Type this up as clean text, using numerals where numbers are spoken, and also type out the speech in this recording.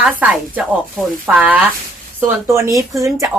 ใส่จะออกโทนฟ้า ส่วนตัวนี้พื้นจะอ